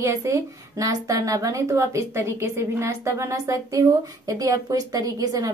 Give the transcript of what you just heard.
से नाश्ता ना बने तो आप इस तरीके से भी नाश्ता बना सकते हो। यदि आपको इस तरीके से ना।